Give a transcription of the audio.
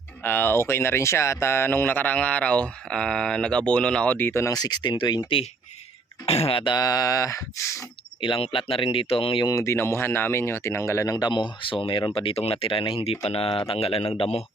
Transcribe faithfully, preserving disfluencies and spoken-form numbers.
Ah, okay na rin siya at ah, nung nakaraang araw, ah, nag-abono na ako dito ng sixteen twenty. At ah, ilang plat na rin dito yung dinamuhan namin, yung tinanggalan ng damo. So meron pa ditong natira na hindi pa natanggalan ng damo.